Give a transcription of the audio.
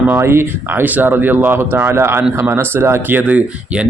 ആയിഷ റളിയല്ലാഹു തആല അൻഹ മനസ്സിലാക്കിയത്.